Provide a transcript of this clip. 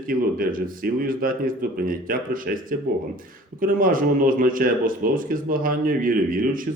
Тіло одержить силу і здатність до прийняття пришестя Бога. Зокрема ж, воно означає богословське змагання віри, віруючи.